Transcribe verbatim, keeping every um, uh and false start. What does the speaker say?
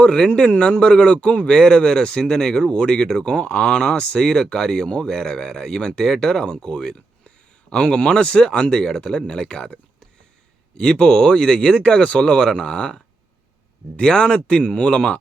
ரெண்டு நண்பர்களுக்கும் வேற வேற சிந்தனைகள் ஓடிக்கிட்டு இருக்கும். ஆனால் செய்கிற காரியமோ வேற வேற. இவன் தேட்டர், அவன் கோவில். அவங்க மனசு அந்த இடத்துல நிலைக்காது. இப்போ இதை எதுக்காக சொல்ல வரேன்னா, தியானத்தின் மூலமா.